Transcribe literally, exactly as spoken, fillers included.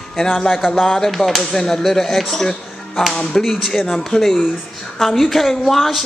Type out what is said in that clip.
And I like a lot of bubbles and a little extra um, bleach in them, please. Um, you can't wash.